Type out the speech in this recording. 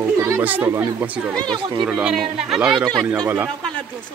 Kɔri baasi t'aw la? Ni baasi t'aw la, baasi t'anw yɛrɛ la yan nɔ. Wala, aw yɛrɛ kɔni ɲɛ b'a la.